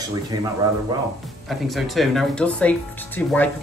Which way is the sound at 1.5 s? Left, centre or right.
Centre.